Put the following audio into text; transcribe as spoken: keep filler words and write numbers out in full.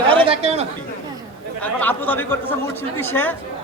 এখন আপু দাবি করতেছে মূল শিল্পী সে।